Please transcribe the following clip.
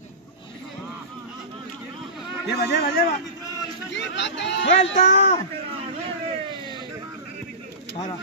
Lleva, lleva, lleva. ¡Suelta! Para.